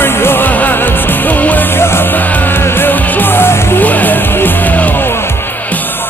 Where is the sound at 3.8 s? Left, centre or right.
Left.